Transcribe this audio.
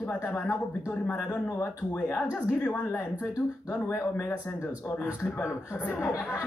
Ke Batla bana ko Pitori, mara I don't know what to wear. I'll just give you one line, Fetu, don't wear Omega sandals or you sleep alone. Simple.